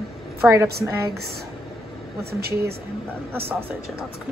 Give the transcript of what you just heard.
Fried up some eggs with some cheese and then a sausage, and that's